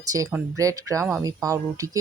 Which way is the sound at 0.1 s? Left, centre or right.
Centre.